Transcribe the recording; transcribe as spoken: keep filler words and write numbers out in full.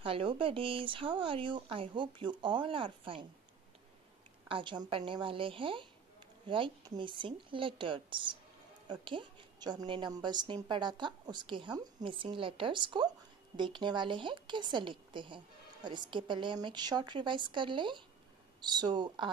Hello buddies, how are you? I hope you all are fine. आज हम पढ़ने वाले हैं right missing letters. Okay, जो हमने नंबर्स नहीं पढ़ा था उसके हम मिसिंग लेटर्स को देखने वाले हैं कैसे लिखते हैं। और इसके पहले हम एक शॉर्ट रिवाइज कर लें। सो,